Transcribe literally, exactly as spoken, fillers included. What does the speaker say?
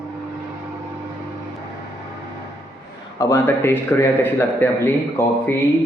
आपण आता टेस्ट करूया कशी लागते आपली कॉफी.